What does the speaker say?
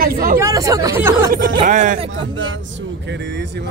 Yo no soy calzón. Manda su queridísima.